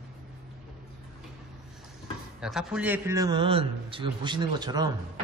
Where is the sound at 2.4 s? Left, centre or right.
Centre.